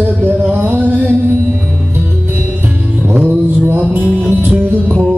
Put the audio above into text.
Said that I was rotten to the core.